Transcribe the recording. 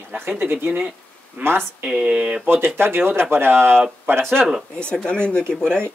La gente que tiene más potestad que otras para hacerlo. Exactamente, que por ahí.